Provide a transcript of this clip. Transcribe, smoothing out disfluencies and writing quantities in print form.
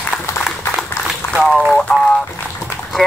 So,